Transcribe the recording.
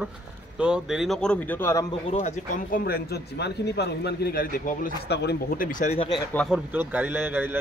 তো দেৰি নকৰোঁ, ভিডিঅ'টো আৰম্ভ কৰোঁ। আজি কম কম ৰেঞ্জত যিমানখিনি পাৰোঁ সিমানখিনি গাড়ী দেখুৱাবলৈ চেষ্টা কৰিম। বহুতে বিচাৰি থাকে 1 লাখৰ ভিতৰত গাড়ী লাগে, গাড়ী লাগে।